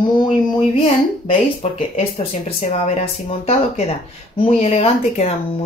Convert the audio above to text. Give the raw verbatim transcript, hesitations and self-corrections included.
Muy, muy bien, ¿veis? Porque esto siempre se va a ver así montado, queda muy elegante y queda muy